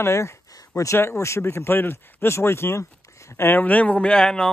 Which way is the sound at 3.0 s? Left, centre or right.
Left.